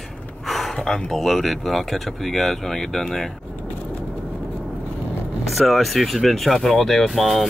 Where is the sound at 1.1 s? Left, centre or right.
Centre.